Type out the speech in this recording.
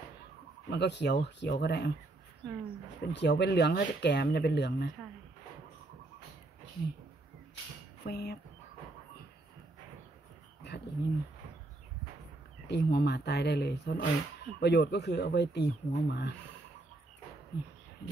มันก็เขียว เขียวก็ได้เอา เป็นเขียวเป็นเหลือง ถ้าจะแก่มันจะเป็นเหลืองนะ ใช่ นี่ แฟบ ขัดอีกนิดนึง ตีหัวหมาตายได้เลย ช้อนอ้อย ประโยชน์ก็คือเอาไว้ตีหัวหมา นี่